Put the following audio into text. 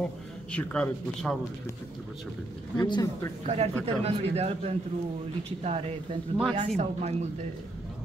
Și care dosarul respectiv trebuie să vedem. Care ar fi termenul ideal pentru licitare? Pentru 2 ani sau mai mult de...